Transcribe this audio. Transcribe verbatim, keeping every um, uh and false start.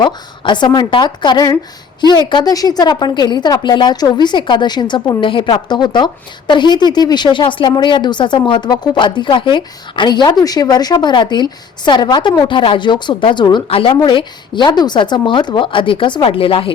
असं म्हणतात, कारण ही एकादशी जर आपण केली तर आपल्याला चोवीस एकादशींचं पुण्य हे प्राप्त होतं. तर ही तिथी विशेष असल्यामुळे या दिवसाचं महत्त्व खूप अधिक आहे आणि या दिवशी वर्षभरातील सर्वात मोठा राजयोग सुद्धा जुळून आल्यामुळे या दिवसाचं महत्त्व अधिकच वाढलेलं आहे.